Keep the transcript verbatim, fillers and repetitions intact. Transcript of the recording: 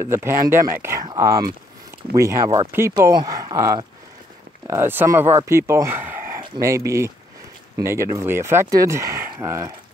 The pandemic. Um, we have our people. Uh, uh, some of our people may be negatively affected. Uh,